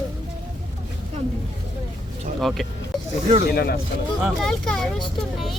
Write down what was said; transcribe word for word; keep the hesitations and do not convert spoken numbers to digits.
Okay. కుక్కలు కరుస్తున్నాయి.